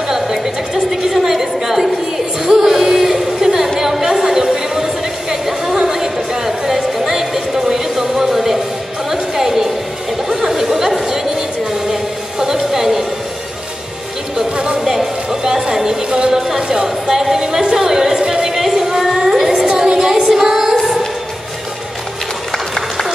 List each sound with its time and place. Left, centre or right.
1.0 s a sound: centre
9.1 s music: centre
10.2 s chatter: centre
11.9 s music: centre
15.4 s music: centre
16.3 s a sound: centre
18.2 s music: centre
19.5 s music: right